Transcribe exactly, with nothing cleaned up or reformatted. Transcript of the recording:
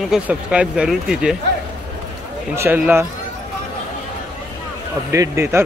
को सब्सक्राइब ज़रूर कीजिए, इंशाल्लाह अपडेट देता।